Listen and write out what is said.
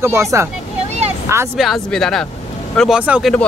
বসা, আসবে আসবে, দাঁড়া, ওর বসা, ওকে একটু।